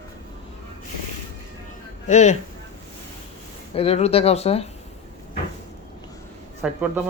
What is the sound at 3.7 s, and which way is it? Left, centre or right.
Speech, left.